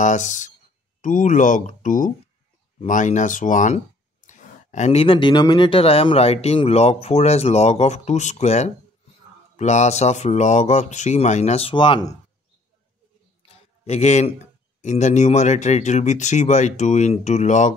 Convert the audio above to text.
Plus 2 log 2 minus 1, and in the denominator I am writing log 4 as log of 2 square plus of log of 3 minus 1. Again in the numerator it will be 3 by 2 into log